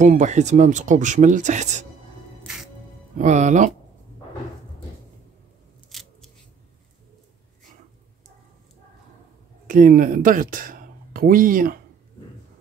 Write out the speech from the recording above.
بومبا حيت ما متقوبش من التحت. Voilà. كاين ضغط قوي.